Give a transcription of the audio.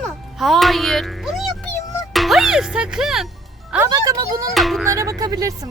Hayır. Bunu yapayım mı? Hayır, sakın. Aa bak ama bunlara bakabilirsin.